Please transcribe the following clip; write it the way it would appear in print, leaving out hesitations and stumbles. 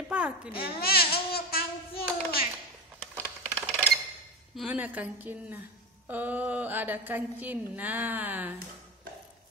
Pakai deh. Mama, ini kancinna. Mana kancinna? Oh, ada kancinna.